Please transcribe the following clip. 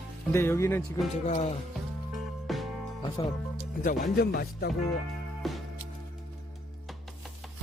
근데 여기는 지금 제가 와서 진짜 완전 맛있다고.